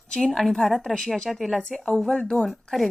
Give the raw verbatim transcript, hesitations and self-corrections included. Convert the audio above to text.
चीन आणि भारत रशियाच्या तेलाचे अव्वल दोन खरेदी.